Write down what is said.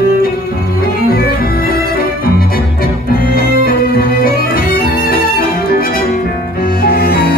(no speech)